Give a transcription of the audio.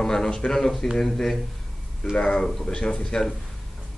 Romanos, pero en Occidente la versión oficial.